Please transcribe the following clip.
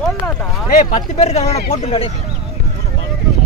டேய் 10 பேர் இருக்காங்க, நான் போட்டுடா. டேய்.